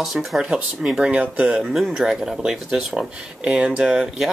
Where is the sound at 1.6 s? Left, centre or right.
Centre.